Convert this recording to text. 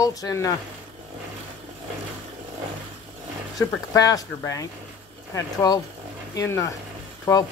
Volts in the supercapacitor bank. Had 12 in the 12.